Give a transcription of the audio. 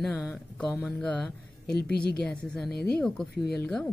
కామన్గా LPG gases అనేది ఒక ఫ్యూయల్గా.